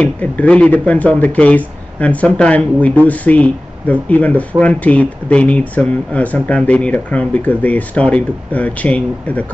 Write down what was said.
It really depends on the case, and sometimes we do see even the front teeth, they need some, sometimes they need a crown because they are starting to change the